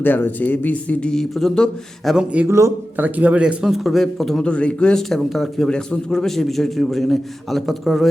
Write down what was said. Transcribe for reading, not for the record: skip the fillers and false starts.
দেওয়া রয়েছে ABCDE পর্যন্ত, এবং এগুলো তারা কীভাবে রেসপন্স করবে, প্রথমত রিকোয়েস্ট এবং তারা কীভাবে রেসপন্স করবে সেই বিষয়টির উপর এখানে আলোকপাত করা রয়েছে।